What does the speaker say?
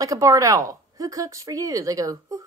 Like a barred owl. Who cooks for you? They go, hoo,